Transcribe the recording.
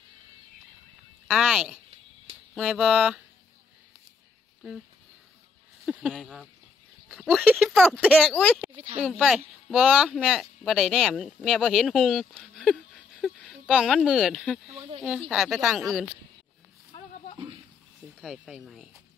อ้าย เมื่อยบ่ เมื่อยครับ อุ้ย เป่าแตก อุ้ย ลืมไป บ่ แม่บ่ได้แนม แม่บ่เห็นหุง กล้องมันมืด เออ ถ่ายไปทางอื่น สีไข่ไฟไหม้